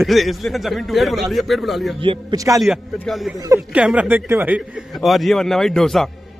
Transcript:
इसलिए ना जमीन टूट पेट बुला लिया, पेट बुला लिया, ये पिचका लिया, पिचका लिया कैमरा देख के भाई। और ये बनना भाई डोसा।